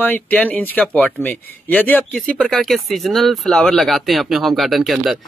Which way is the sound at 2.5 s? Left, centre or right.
Centre.